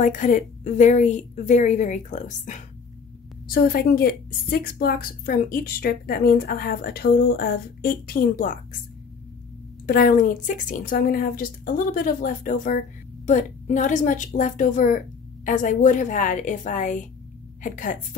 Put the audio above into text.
I cut it very, very, very close. So if I can get 6 blocks from each strip, that means I'll have a total of 18 blocks. But I only need 16, so I'm going to have just a little bit of leftover, but not as much leftover as I would have had if I had cut